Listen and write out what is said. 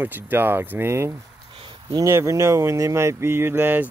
With your dogs, man. You never know when they might be your last.